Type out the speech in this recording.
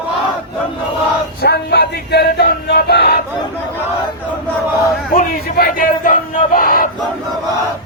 সাংবাদিকদের ধন্যবাদ, পুলিশ ভাইদের ধন্যবাদ।